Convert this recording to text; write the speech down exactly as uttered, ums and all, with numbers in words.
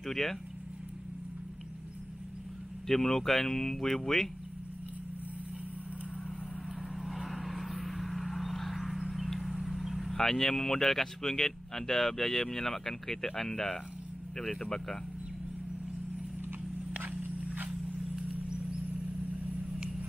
Itu dia. Dia memerlukan buih-buih. Hanya memodalkan sepuluh ringgit, anda berjaya menyelamatkan kereta anda daripada terbakar.